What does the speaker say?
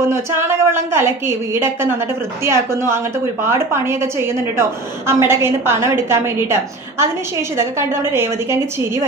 ചാണകവെള്ളം കലക്കി വീടൊക്കെ നന്നായിട്ട് വൃത്തിയാക്കുന്നു. അങ്ങനത്തെ ഒരുപാട് പണിയൊക്കെ ചെയ്യുന്നുണ്ട് കേട്ടോ അമ്മയുടെ കയ്യിൽ നിന്ന് പണം എടുക്കാൻ വേണ്ടിയിട്ട്. അതിനുശേഷം ഇതൊക്കെ കണ്ട് നമ്മുടെ രേവതിക്ക് അങ്ങ് ചിരി.